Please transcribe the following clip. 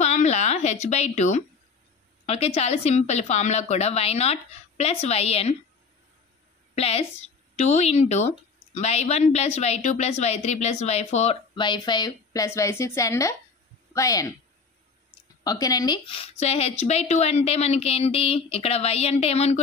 Formula h by 2. Okay, చాలా simple formula కూడా. Y naught plus yn plus 2 into y1 plus y2 plus y3 plus y4 y5 plus y6 and yn. ఓకేనండి. So h by 2 అంటే మనకేంటి, ఇక్కడ Y అంటే ఏమనుకు